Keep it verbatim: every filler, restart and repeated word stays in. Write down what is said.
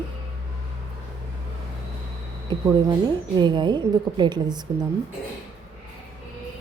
ఇప్పుడు ఇవన్నీ వేగాయి. ఇవి ఒక ప్లేట్లో తీసుకుందాము.